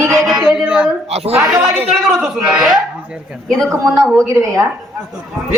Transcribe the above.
ಈಗ ಹೇಗೆ ತಿಳಿದಿರುವುದು? ಸಹಜವಾಗಿ ತಿಳಿದಿರುವುದು ಸುಂದರಿ. ಇದಕ್ಕೂ ಮುನ್ನ ಹೋಗಿರುವೆಯಾ?